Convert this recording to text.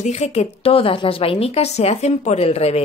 Dije que todas las vainicas se hacen por el revés.